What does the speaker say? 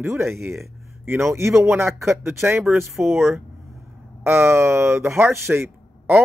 Do that here. You know, even when I cut the chambers for the heart shape, all